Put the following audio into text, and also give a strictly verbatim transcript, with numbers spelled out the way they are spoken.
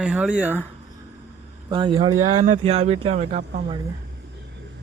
હળિયા પણ હજી હળિયા નથી આવી એટલે અમે કાપવા માંડીએ.